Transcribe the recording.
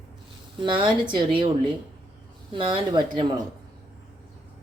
4 ചെറിയ ഉള്ളി, 4 വറ്റൽമുളക്.